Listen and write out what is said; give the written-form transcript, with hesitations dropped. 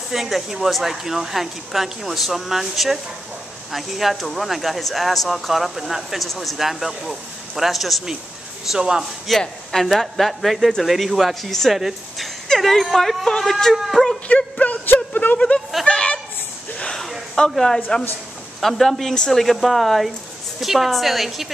Think that he was like, you know, hanky-panky with some man chick, and he had to run and got his ass all caught up in that fence. That's how his damn belt broke. But that's just me. So, yeah, and that right there's a lady who actually said it. It ain't my fault that you broke your belt jumping over the fence. Oh, guys, I'm done being silly. Goodbye. Keep it silly. Keep it.